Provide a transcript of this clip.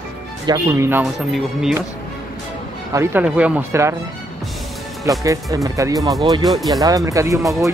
Ya culminamos, amigos míos. Ahorita les voy a mostrar lo que es el Mercadillo Magollo, y al lado del Mercadillo Magollo